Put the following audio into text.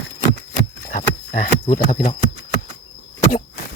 ครับ สุดแล้วครับพี่น้อง